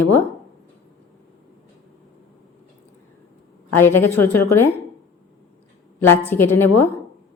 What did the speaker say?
নেব। আর এটাকে ছোটো ছোটো করে লাচ্ছি কেটে নেব।